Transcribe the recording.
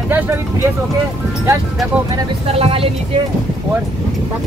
Just अभी fresh होके just देखो मैंने बिस्तर लगा लिया नीचे और।